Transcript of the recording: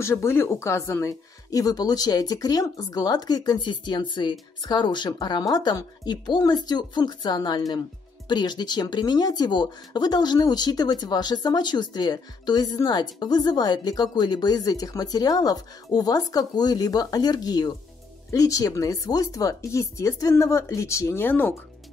Уже были указаны, и вы получаете крем с гладкой консистенцией, с хорошим ароматом и полностью функциональным. Прежде чем применять его, вы должны учитывать ваше самочувствие, то есть знать, вызывает ли какой-либо из этих материалов у вас какую-либо аллергию. Лечебные свойства естественного лечения ног.